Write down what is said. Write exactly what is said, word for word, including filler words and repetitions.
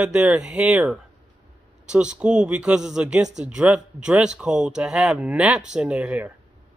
Their hair to school because it's against the dress code to have naps in their hair.